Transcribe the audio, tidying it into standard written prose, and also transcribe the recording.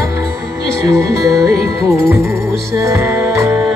Như ruộng đời phù sa.